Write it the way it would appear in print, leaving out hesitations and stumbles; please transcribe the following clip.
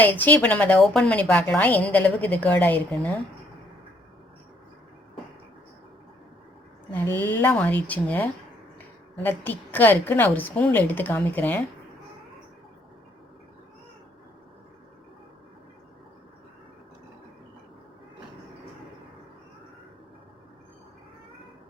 ஆயிடுச்சு. இப்போ நம்ம அதை ஓப்பன் பண்ணி பார்க்கலாம் எந்த அளவுக்கு இது கேர்ட் ஆயிருக்குன்னு. நல்லா மாறிடுச்சுங்க. நல்லா திக்காக இருக்குது. நான் ஒரு ஸ்பூனில் எடுத்து காமிக்கிறேன்.